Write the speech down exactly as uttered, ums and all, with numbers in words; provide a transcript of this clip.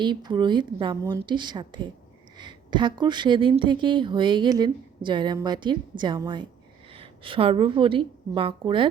এই পুরোহিত ব্রাহ্মণটির সাথে। ঠাকুর সেদিন থেকেই হয়ে গেলেন জয়রামবাটির জামাই, সর্বোপরি বাঁকুড়ার।